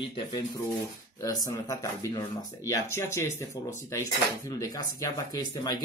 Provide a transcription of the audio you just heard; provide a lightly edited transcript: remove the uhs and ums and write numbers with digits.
Pentru sănătatea albinelor noastre. Iar ceea ce este folosit aici, protofilul de casă, chiar dacă este mai